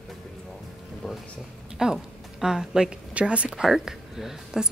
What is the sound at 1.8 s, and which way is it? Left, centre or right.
Speech, centre.